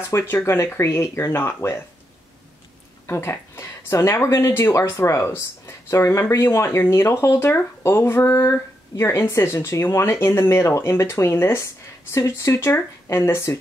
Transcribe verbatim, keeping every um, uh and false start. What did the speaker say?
What you're gonna create your knot with. Okay, so now we're gonna do our throws. So remember, you want your needle holder over your incision. So you want it in the middle, in between this suture and this suture.